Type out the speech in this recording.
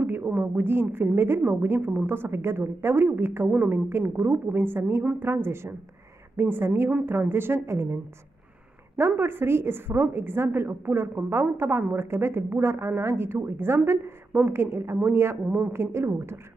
بيبقوا موجودين في ال middle، موجودين في منتصف الجدول الدوري، وبيتكونوا من 10 group وبنسميهم transition element. Number 3 is from example of polar compound. طبعا مركبات ال polar أنا عندي two example، ممكن الامونيا وممكن ال water.